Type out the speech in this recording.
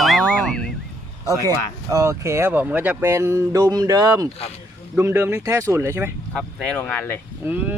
มัน โอเค สวยกว่า โอเคครับผมก็จะเป็นดุมเดิม ครับ ดุมเดิมนี่แท้ศูนย์เลยใช่ไหม ครับในโรงงานเลย อื